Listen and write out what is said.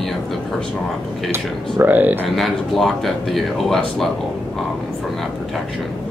Of the personal applications. Right. And that is blocked at the OS level from that protection.